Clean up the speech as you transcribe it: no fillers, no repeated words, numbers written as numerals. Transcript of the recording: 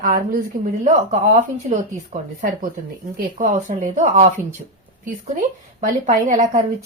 Arm loose కి middle లో ఒక హాఫ్ ఇంచ్ లోతు తీసుకోండి, సరిపోతుంది. ఇంకా ఎక్కువ అవసరం లేదు. హాఫ్ ఇంచు తీసుకుని మళ్ళీ పైన ఎలా కర్వ్.